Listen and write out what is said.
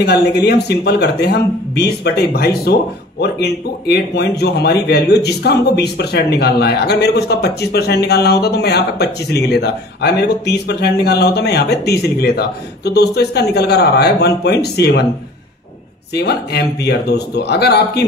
निकालने के लिए हम सिंपल करते हैं, हम 20/2200 और इंटू 8 पॉइंट जो हमारी वैल्यू है जिसका हमको 20% निकालना है। अगर मेरे को इसका 25% निकालना होता तो मैं यहाँ पे 25 लिख लेता, अगर मेरे को 30% निकालना होता मैं यहाँ पे 30 लिख लेता। तो दोस्तों इसका निकल कर आ रहा है 1.77 एम्पियर। दोस्तों अगर आपकी